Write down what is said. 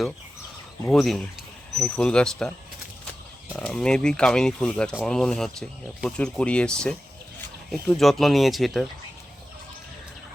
বহুদিন এই ফুল গাছটা, মেবি কামিনী ফুল গাছ আমার মনে হচ্ছে, প্রচুর কুড়ি এসছে, একটু যত্ন নিয়েছি এটার।